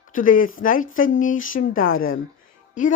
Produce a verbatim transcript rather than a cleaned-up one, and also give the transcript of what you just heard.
które jest najcenniejszym darem i.